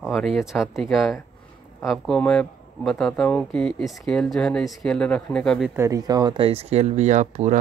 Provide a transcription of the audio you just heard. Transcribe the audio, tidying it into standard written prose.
और ये छाती का है। आपको मैं बताता हूँ कि स्केल जो है ना, स्केल रखने का भी तरीका होता है। स्केल भी आप पूरा।